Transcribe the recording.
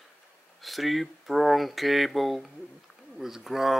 Three-prong cable with ground.